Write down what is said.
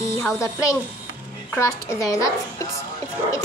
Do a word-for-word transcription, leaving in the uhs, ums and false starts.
How that plane crashed there. That's it's it's it's.